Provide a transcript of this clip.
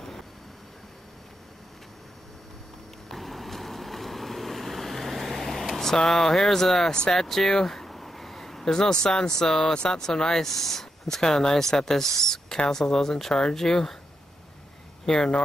So here's a statue. There's no sun, so it's not so nice. It's kind of nice that this castle doesn't charge you here in